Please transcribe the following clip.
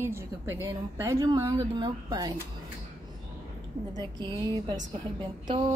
Que eu peguei num pé de manga do meu pai. Esse daqui parece que arrebentou.